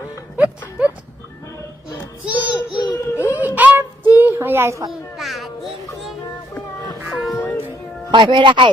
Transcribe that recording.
H E F G มายายถอย ถอยไม่ได้